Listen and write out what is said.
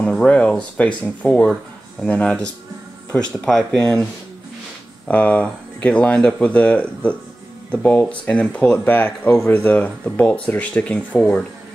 On the rails facing forward, and then I just push the pipe in, get it lined up with the bolts, and then pull it back over the bolts that are sticking forward.